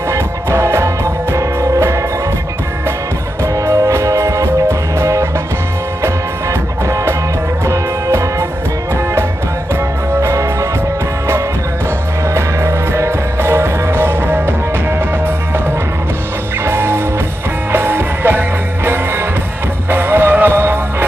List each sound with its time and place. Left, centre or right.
0.1 s music: right
3.5 s music: right
6.5 s music: right
10.2 s music: right
12.3 s music: right
16.6 s music: right